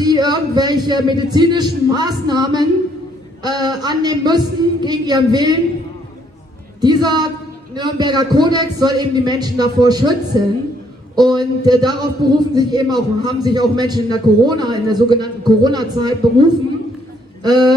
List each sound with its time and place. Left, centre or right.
0.0 s a man's voice: centre
6.8 s a man's voice: centre